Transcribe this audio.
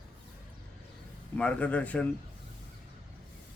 मार्गदर्शन.